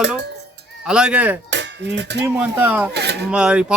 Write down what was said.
అలాగే ఈ టీం అంతా.